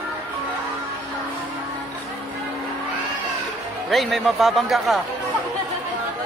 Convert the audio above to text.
Rain, may mababangga ka.